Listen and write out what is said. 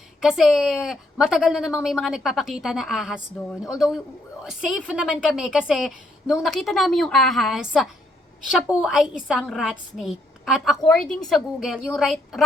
Kasi matagal na namang may mga nagpapakita na ahas doon. Although safe naman kami kasi nung nakita namin yung ahas, siya po ay isang rat snake. At according sa Google, yung